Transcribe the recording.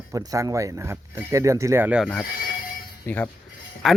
เพิ่นสั่งไว้นะครับตั้งแต่เดือนที่แล้วแล้วนะครับ นี่ครับ อัน